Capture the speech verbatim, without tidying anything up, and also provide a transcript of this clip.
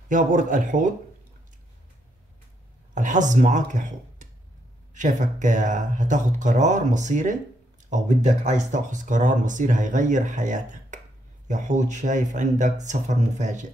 يا برج الحوت، الحظ معاك يا حوت، شايفك هتاخد قرار مصيري أو بدك عايز تاخذ قرار مصيري هيغير حياتك يا حوت. شايف عندك سفر مفاجئ.